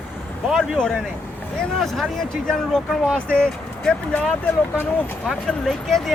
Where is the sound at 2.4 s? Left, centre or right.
Centre.